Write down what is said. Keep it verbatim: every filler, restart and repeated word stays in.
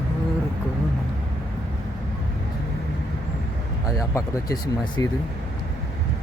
అది ఆ పక్కది వచ్చేసి మసీదు.